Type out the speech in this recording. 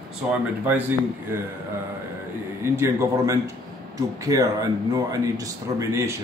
So I'm advising Indian government to care and no any discrimination.